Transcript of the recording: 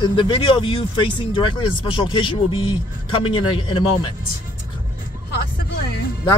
In the video of you facing directly as a special occasion will be coming in a moment. Possibly.